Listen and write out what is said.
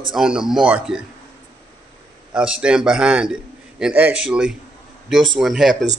On the market. I stand behind it. And actually, this one happens